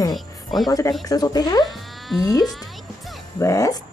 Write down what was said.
हैं। कौन कौन से डायरेक्शंस होते हैं? East, west.